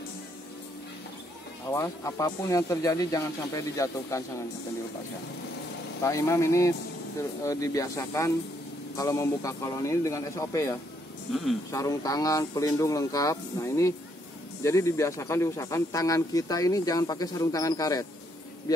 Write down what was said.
Awas, apapun yang terjadi jangan sampai dijatuhkan, jangan sampai dilepaskan. Pak Imam ini dibiasakan kalau membuka koloni ini dengan SOP ya. Sarung tangan, pelindung lengkap. Nah ini jadi dibiasakan, diusahakan tangan kita ini jangan pakai sarung tangan karet.